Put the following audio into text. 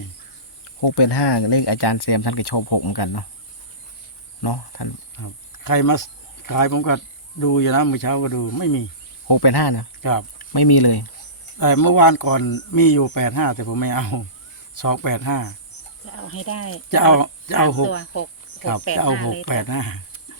685เลขอาจารย์เซมท่านก็ชอบ6เหมือนกันเนาะเนาะท่าน ครับ ใครมาขายผมก็ดูอยู่นะเมื่อเช้าก็ดูไม่มี 685นะ ครับ ไม่มีเลย แต่เมื่อวานก่อนมีอยู่85แต่ผมไม่เอา285 จะเอาให้ได้ จะเอา 6 ตัวหก ครับ หกแปด จะเอา ห้าเลย 685